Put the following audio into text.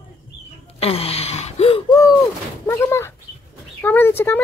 ও মা গো মা, কামড়ে দিচ্ছে, কামড়ে।